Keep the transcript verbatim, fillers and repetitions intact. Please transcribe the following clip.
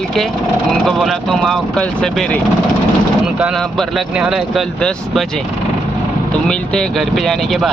के उनको बोला, तुम आओ कल सवेरे. उनका नंबर लगने वाला है कल दस बजे. तो मिलते हैं घर पे जाने के बाद.